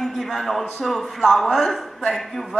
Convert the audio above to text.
Given also flowers. Thank you.